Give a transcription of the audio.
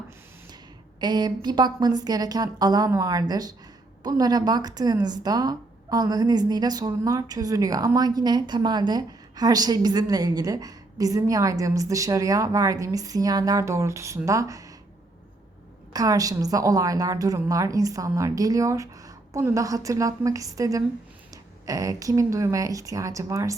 Bir bakmanız gereken alan vardır. Bunlara baktığınızda Allah'ın izniyle sorunlar çözülüyor. Ama yine temelde her şey bizimle ilgili. Bizim yaydığımız, dışarıya verdiğimiz sinyaller doğrultusunda karşımıza olaylar, durumlar, insanlar geliyor. Bunu da hatırlatmak istedim. Kimin duymaya ihtiyacı varsa.